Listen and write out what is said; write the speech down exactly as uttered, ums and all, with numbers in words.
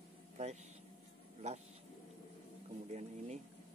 Fresh, las, kemudian ini.